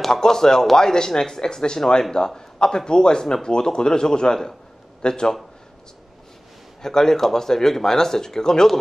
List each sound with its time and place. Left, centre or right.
0.1 s speech: centre
6.8 s speech: centre